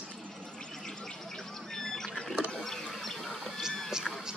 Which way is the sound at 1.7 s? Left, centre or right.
Centre.